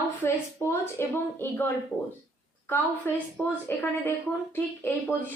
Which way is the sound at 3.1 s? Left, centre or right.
Left.